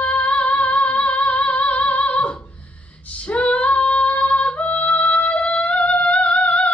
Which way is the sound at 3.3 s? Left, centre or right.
Left.